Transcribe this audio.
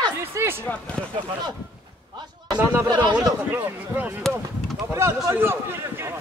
Ана, ана, братан, оң жақта, право, право, право.